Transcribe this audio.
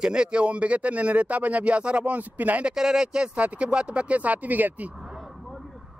Eke nekeombe getenenerete abanyabiasara bonsi pi, naende kere registered kebwate mpaka ecertificate.